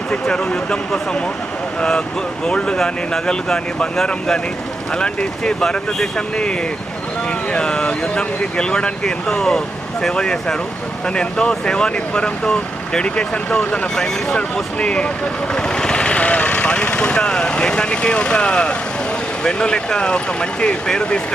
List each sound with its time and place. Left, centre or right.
0.1 s speech: centre